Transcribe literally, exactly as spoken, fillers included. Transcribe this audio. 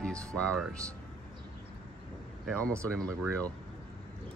These flowers. They almost don't even look real.